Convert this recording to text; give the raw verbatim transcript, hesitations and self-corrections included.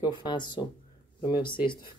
Que eu faço pro meu cesto.